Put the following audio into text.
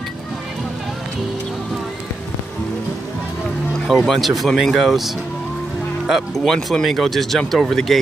Whole bunch of flamingos. Up, one flamingo just jumped over the gate.